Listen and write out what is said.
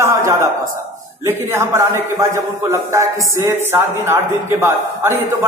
ज्यादा फंसा। लेकिन यहाँ पर आने के बाद जब उनको लगता है कि 7 दिन 8 दिन के बाद अरे ये तो।